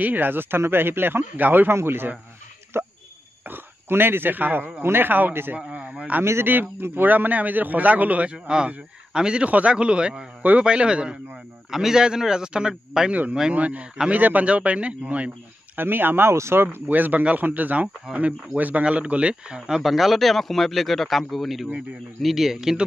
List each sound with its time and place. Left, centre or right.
0.0 s a man's voice: right
1.7 s a man's voice: right
2.7 s a sound: right
3.4 s a man's voice: right
5.6 s a man's voice: centre
13.1 s a man's voice: right
15.8 s a man's voice: right
16.8 s a man's voice: right
19.8 s a man's voice: centre